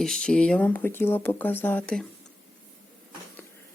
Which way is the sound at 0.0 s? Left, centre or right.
Centre.